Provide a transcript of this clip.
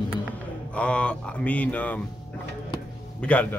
I mean, we got it done.